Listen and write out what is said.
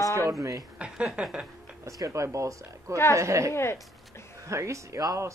Killed me. I was killed by a ball sack. Gosh dang it. Are you y'all?